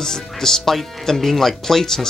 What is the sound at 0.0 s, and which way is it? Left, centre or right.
Speech, centre.